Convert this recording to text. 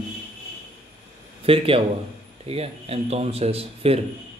फिर क्या हुआ, ठीक है, एंटोनसेस फिर।